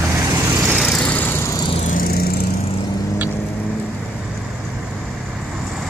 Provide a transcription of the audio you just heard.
(no speech)